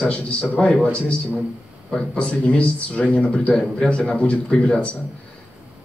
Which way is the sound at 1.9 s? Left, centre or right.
Centre.